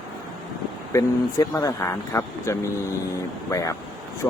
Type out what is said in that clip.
เป็นเซตมาตรฐานครับ จะมีแบบช่วง